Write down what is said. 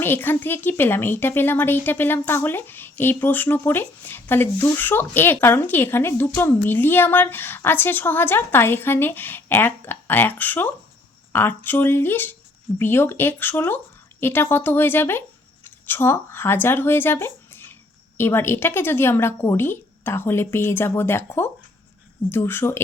এখান থেকে কি পেলাম? এইটা পেলাম আর এইটা পেলাম। তাহলে এই প্রশ্ন পড়ে তাহলে 201, কারণ কি এখানে দুটো মিলিয়ে আমার আছে 6000, তাই এখানে 148 বিয়োগ 1 16, এটা কত হয়ে যাবে? 6000 হয়ে যাবে। এবার এটাকে যদি আমরা করি তাহলে পেয়ে যাব দেখো 200।